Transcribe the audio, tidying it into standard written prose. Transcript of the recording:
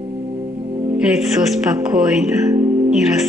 Лицо спокойно и расслаблено.